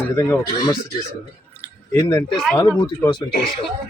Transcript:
విధంగా ఒక విమర్శ చేసింది. ఏంటంటే సానుభూతి కోసం చేశారు.